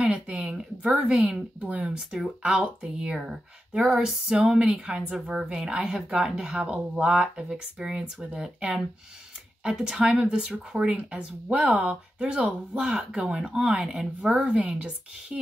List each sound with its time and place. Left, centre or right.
0.0 s speech: centre
2.0 s speech: centre
2.4 s speech: centre
4.6 s speech: right; by 14.3 s centre
14.3 s speech: centre